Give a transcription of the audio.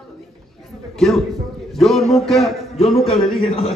Yo nunca le dije nada.